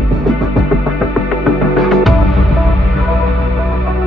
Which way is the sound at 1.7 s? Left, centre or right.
Centre.